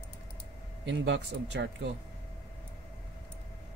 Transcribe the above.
Inbox og chart ko.